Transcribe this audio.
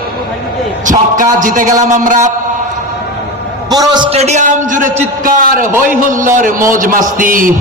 ছক্কা, জিতে গেলাম আমরা। পুরো স্টেডিয়াম জুড়ে চিৎকার, হই হুল্লোড়, মৌজ মাস্তি।